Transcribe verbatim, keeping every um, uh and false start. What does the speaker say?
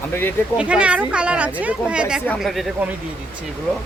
আমরা রেটে কম এখানে আরো কালার আছে, হ্যাঁ, রেটে কম পাইছি, ভাইয়া দেখাবে। আমরা রেটে কমই দিয়ে দিচ্ছি এগুলো।